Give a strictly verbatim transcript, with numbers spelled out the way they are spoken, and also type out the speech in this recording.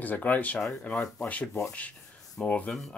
It's a great show, and I, I should watch more of them.